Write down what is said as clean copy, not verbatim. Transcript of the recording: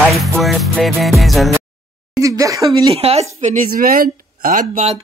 Life worth living is a Divya को मिली आज punishment, हाथ बांध।